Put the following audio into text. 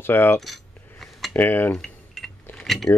Out, and you're